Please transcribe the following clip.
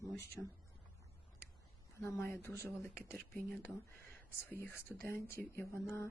Тому що вона має дуже велике терпіння до своїх студентів, і вона.